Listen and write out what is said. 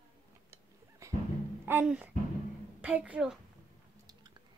And Pedro.